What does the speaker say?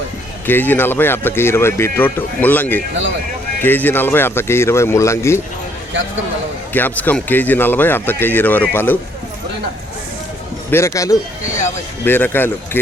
KG 40, అర్ధ KG 20 beetroot. ముల్లంగి KG 40, అర్ధ కేజీ 20 ముల్లంగి. క్యాప్సికమ్ కేజీ 40, అర్ధ కేజీ 20 రూపాయలు. బీరకాయలు. బీరకాయలు.